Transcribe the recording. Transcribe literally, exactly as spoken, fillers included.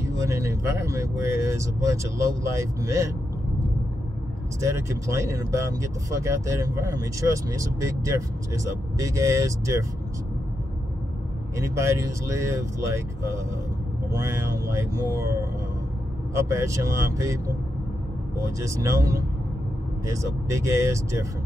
You in an environment where there's a bunch of low-life men, instead of complaining about them, get the fuck out that environment. Trust me, it's a big difference. It's a big ass difference. Anybody who's lived like uh, around like more uh, upper echelon people or just known them, there's a big ass difference.